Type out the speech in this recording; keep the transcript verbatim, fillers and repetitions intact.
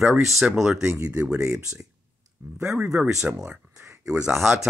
Very similar thing he did with A M C. Very, very similar. It was a hot